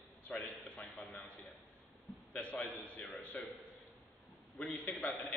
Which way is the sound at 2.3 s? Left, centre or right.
Centre.